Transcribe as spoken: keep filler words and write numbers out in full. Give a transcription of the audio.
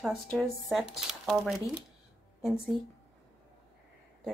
Clusters set already. You can see.